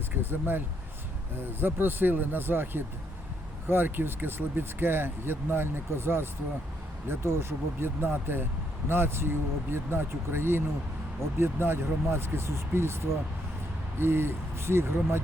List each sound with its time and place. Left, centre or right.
0.2 s speech: right